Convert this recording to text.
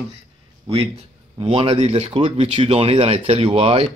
With one of these screws, which you don't need, and I tell you why.